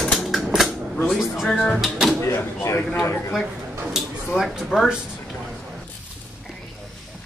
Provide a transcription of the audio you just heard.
Release the trigger. Yeah. Make an audible click. Select to burst. All right.